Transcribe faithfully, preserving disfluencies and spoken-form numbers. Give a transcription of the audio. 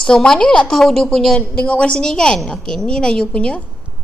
So mana nak tahu dia punya, tengok kat sini kan. Okey, ni lah you punya.